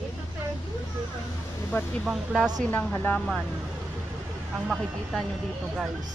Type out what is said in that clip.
Iba't ibang klase ng halaman ang makikita nyo dito, guys.